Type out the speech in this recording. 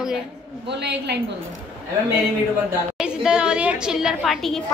बोलो, एक लाइन बोलो। अबे मेरी वीडियो मत डालो। इधर हो रही है चिल्लर पार्टी की।